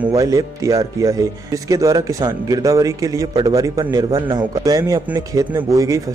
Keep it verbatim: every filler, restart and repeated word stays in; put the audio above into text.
Mobile app तैयार किया है, जिसके द्वारा किसान गिरदावरी के लिए पटवारी पर निर्भर न होकर स्वयं ही अपने खेत में बोई गई।